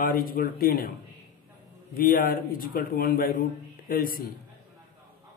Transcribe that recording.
R is equal to 10 m, VR is equal to 1 by root LC.